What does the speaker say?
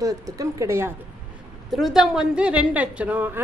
கிடையாது. திருதம் வந்து 2 அட்சரம்.